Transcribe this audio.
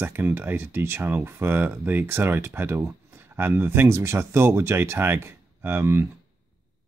Second A to D channel for the accelerator pedal. And the things which I thought were JTAG.